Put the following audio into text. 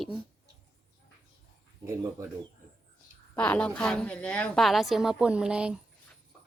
เงินมาปลาดุก ป้าเราคัง แล้ว ป้าเราเสียมาป่นมือแรง